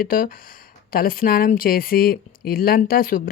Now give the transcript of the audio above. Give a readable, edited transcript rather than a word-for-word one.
తలస్నానం చేసి ఇల్లంతా శుభ్రం.